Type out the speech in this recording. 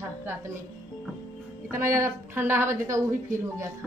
था रात में, इतना ज़्यादा ठंडा हवा देता वो भी फील हो गया था।